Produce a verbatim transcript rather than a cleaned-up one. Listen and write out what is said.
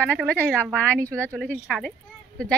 বানাতে বলেছে, আমি বানাইনি, সোজা চলেছি ছাদে। তো যাই।